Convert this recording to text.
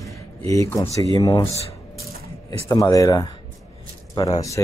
Y conseguimos esta madera para hacer.